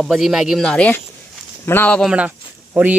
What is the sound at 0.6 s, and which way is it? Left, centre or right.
Speech, centre.